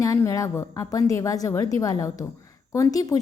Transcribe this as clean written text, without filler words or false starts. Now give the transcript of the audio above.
ज्ञान मिळावं, आपण देवाजवळ दिवा लावतो. कोणती पूजा?